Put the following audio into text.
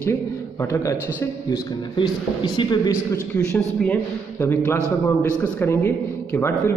इसलिए वाटर का अच्छे से यूज़ करना है। फिर इसी पे बेस कुछ क्वेश्चंस भी हैं, तो अभी क्लास वर्क में हम डिस्कस करेंगे कि what will.